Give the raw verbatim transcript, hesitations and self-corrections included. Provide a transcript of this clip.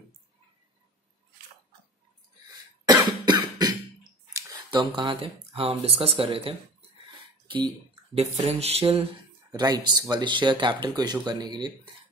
तो हम कहाँ थे? हाँ, हम डिस्कस कर रहे थे कि डिफरेंशियल राइट्स वाले शेयर कैपिटल को इशू करने के लिए।